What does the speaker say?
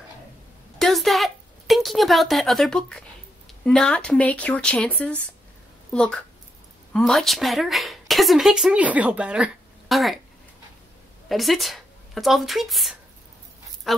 Does that thinking about that other book not make your chances look much better? Because it makes me feel better. Alright. That is it. That's all the tweets. I